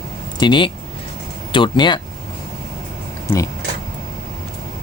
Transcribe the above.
ทีนี้ จุดเนี้ย นี่